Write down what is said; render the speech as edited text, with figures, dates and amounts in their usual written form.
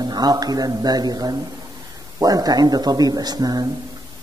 عاقلاً بالغاً وأنت عند طبيب أسنان.